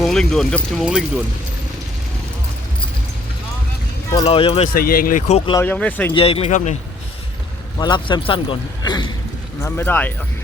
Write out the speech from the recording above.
โมงเร่งด่วนครับชั่วโมงเร่งด่วน เพราะเรายังไม่ใส่เยงเลยคุกเรายังไม่ใส่เยงเลยครับนี่ มารับแซมสันก่อน นะไม่ได้